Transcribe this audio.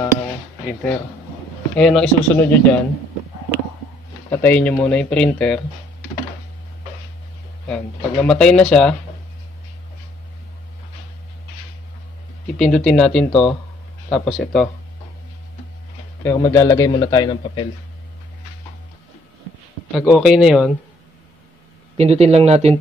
Printer. Ngayon, ang isusunod nyo dyan, patayin nyo muna yung printer. Yan. Pag namatay na siya, pipindutin natin to, tapos ito. Pero maglalagay muna tayo ng papel. Pag okay na yon, pindutin lang natin.